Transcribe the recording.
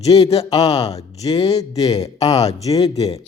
C'de A, C, D, A, C, D.